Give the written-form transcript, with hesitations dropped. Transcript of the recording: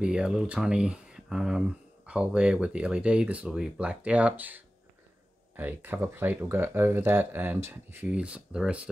Be a little tiny hole there with the LED. This will be blacked out. A cover plate will go over that and diffuse the rest